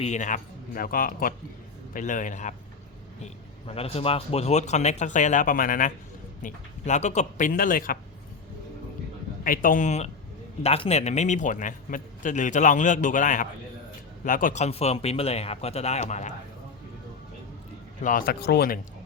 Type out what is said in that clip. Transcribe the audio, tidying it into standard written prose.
นะครับ แล้วก็กด ไปเลยนะครับ นี่มันก็จะขึ้นว่า Bluetooth Connect Success แล้วประมาณนั้นนะ นี่แล้วก็กดปริ้นได้เลยครับ ไอ้ตรง Darknet เนี่ยไม่มีผลนะมันจะหรือจะลองเลือกดูก็ได้ครับ แล้วกด confirm print ไปเลยครับ ก็จะได้ออกมาแล้ว รอสักครู่หนึ่ง